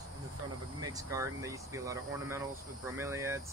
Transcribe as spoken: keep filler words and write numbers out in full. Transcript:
In the front of a mixed garden, there used to be a lot of ornamentals with bromeliads.